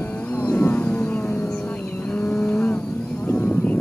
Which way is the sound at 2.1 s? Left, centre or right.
Left.